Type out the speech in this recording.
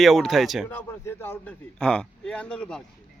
Out થાય છે. કોના પર છે તો આઉટ નથી. એ અંદરનો ભાગ છે.